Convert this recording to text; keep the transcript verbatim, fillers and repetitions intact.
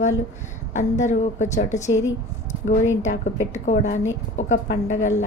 వాళ్ళు అందరూ ఒక చోట చేరి గోరింటాకు పెట్టుకోవడాన్ని ఒక పండగలా.